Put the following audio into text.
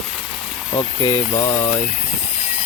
Okay, bye.